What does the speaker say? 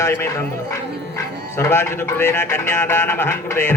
సర్వాంచిత కృతేన కన్యాదానమహం కృతేన.